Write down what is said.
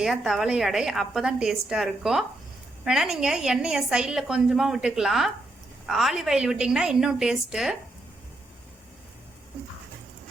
தவளை அடை அப்போ தான் டேஸ்ட்டாக இருக்கும். வேணால் நீங்கள் எண்ணெயை சைடில் கொஞ்சமாக விட்டுக்கலாம். ஆலிவ் ஆயில் விட்டிங்கன்னா இன்னும் டேஸ்ட்டு.